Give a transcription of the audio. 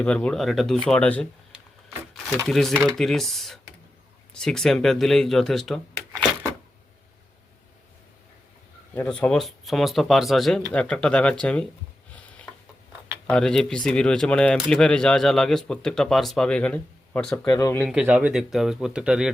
Board. আর এটা 200 watt আছে, তো 30 0 30 6 অ্যাম্পিয়ার দিলেই যথেষ্ট। এটা সমস্ত পার্টস আছে, একটা একটা দেখাচ্ছি আমি। আর এই যে পিসিবি রয়েছে, মানে অ্যাম্পলিফায়ারে যা যা লাগে প্রত্যেকটা পার্টস পাবে এখানে। হোয়াটসঅ্যাপ ক্যাটালগ লিঙ্কে যাবে, দেখতে হবে প্রত্যেকটা রেট।